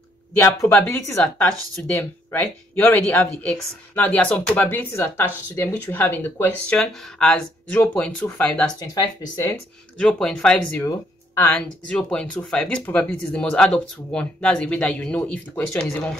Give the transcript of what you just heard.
There are probabilities attached to them, right? You already have the x. Now, there are some probabilities attached to them, which we have in the question as 0.25, that's 25%, 0.50, and 0.25. These probabilities, they must add up to 1. That's the way that you know if the question is even